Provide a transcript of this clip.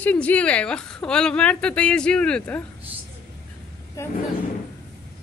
જીવ આવ્યો. ઓલો મારતો તો એ જીવ નતો.